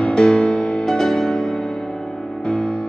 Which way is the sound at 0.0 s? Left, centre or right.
Left.